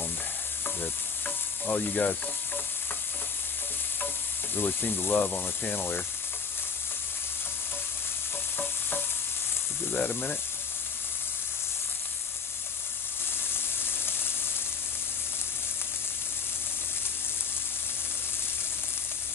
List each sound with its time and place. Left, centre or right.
1.2 s stir: left
4.6 s speech: left
9.9 s speech: left
13.5 s sizzle: left